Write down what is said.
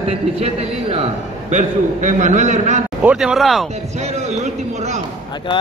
77 libras versus Emanuel Hernández. Último round. Tercero y último round. Acá.